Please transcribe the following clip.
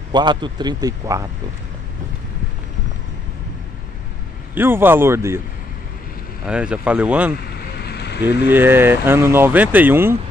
434. E o valor dele? Já falei o ano. Ele é ano 91.